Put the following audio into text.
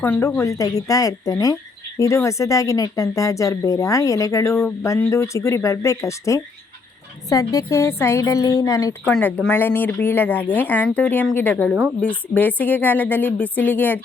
ಕೊಂಡು ಹುಲ್ಲು ತೆಗಿತಾ ಇರ್ತೇನೆ. ಇದು ಹೊಸದಾಗಿ ನೆಟ್ಟಂತಹ ಜರ್ಬೇರ, ಎಲೆಗಳು ಬಂದು ಚಿಗುರಿ ಬರಬೇಕಷ್ಟೇ. ಸದ್ಯಕ್ಕೆ ಸೈಡಲ್ಲಿ ನಾನು ಇಟ್ಕೊಂಡದ್ದು ಮಳೆ ನೀರು ಬೀಳದಾಗೆ ಆ್ಯಂಥೂರಿಯಂ ಗಿಡಗಳು. ಬೇಸಿಗೆಗಾಲದಲ್ಲಿ ಬಿಸಿಲಿಗೆ.